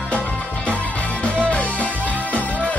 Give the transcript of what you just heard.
(no speech)